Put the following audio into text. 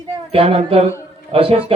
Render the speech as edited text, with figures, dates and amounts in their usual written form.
त्यानंतर असेच.